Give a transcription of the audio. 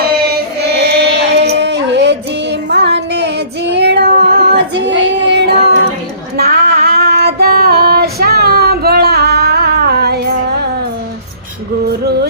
હેજી મને ઝીણો ઝીણો નાદ સાંભળાય ગુરુ.